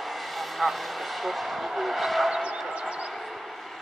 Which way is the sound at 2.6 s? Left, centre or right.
Right.